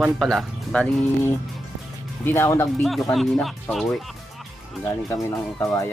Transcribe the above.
Pala, bali hindi na ako nag-video kanina pauwi. Galing kami ng Kawayan.